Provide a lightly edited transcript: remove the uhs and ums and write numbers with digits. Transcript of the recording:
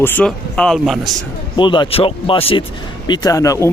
Almanız. Bu da çok basit. Bir tane un.